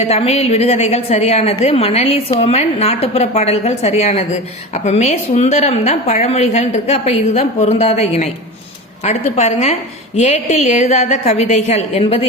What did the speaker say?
தமிழில் விடுகதைகள் சரியானது. மணலி சோமன் நாட்டுப்புற பாடல்கள் சரியானது. அப்ப மே சுந்தரம் தான் பழமொழிகள் இருக்கு. அப்ப இதுதான் பொருந்தாத இணை. அடுத்து பாருங்க, ஏட்டில் எழுதாத கவிதைகள் என்பது